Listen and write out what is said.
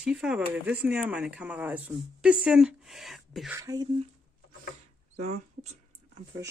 Tiefer, aber wir wissen ja, meine Kamera ist so ein bisschen bescheiden. So, ups, abwischen.